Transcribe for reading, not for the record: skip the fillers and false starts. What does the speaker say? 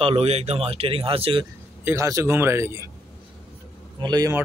हो गया एकदम, स्टीयरिंग हाथ से, एक हाथ से घूम रहा है देखिए। मतलब ये।